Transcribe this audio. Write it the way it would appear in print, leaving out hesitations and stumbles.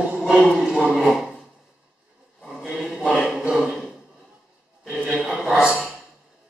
Boolewuñu ci woon ñoom. Kon bu ngeen ci boolee, ñu gërëm leen te di leen encouragé.